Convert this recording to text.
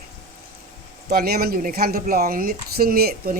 ตอนนี้มันอยู่ในขั้นทดลองซึ่งนี่ตัว